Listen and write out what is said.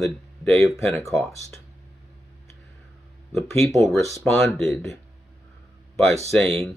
The day of Pentecost. The people responded by saying,